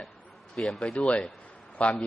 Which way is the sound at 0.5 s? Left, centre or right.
Centre.